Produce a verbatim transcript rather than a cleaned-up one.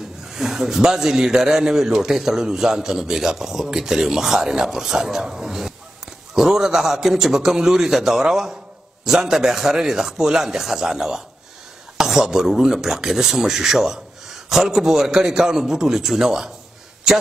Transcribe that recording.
بعضې لیډران وې لوټې تړلو ځان ته، نو بېګا په خوب کې تللی وم خارې نه پرسان ته. وروره د حاکم چې به کوم لوري ته دوره وه، ځان ته به یې خرلې د خپو لاندې خزانه وه. اخوا به روړونه پړقېده، سمه شیشه وه، خلکو به ورکړې کاڼو بوټو له چونه وه. چا.